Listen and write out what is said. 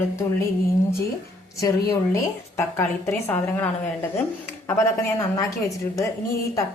വെളുത്തുള്ളി, ഇഞ്ചി, ചെറിയ ഉള്ളി, തക്കാളി, ഇത്രയും സാധനങ്ങളാണ് വേണ്ടത്. അപ്പോൾ അതൊക്കെ ഞാൻ നന്നാക്കി വെച്ചിട്ടുണ്ട്. ഇനി ഈ